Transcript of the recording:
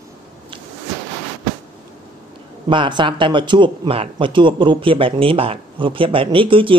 បាទស្រាប់តែមកជួបបាទមកជួបរូបភាពបែបនេះបាទរូបភាពបែបនេះគឺជា